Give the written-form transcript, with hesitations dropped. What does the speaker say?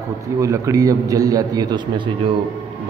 होती है, वो लकड़ी जब जल जाती है तो उसमें से जो।